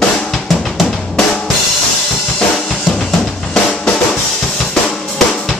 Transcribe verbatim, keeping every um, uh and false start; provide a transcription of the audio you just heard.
(no speech)